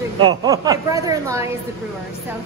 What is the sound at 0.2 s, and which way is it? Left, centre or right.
A woman's voice, centre.